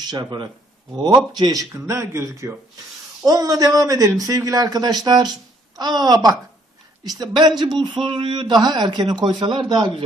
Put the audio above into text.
Çarparak. Hop, C şıkkında gözüküyor. Onunla devam edelim sevgili arkadaşlar. Aa bak. İşte bence bu soruyu daha erkene koysalar daha güzel.